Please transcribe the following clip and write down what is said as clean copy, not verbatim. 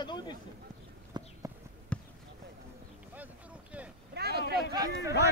Bravo, Trajče.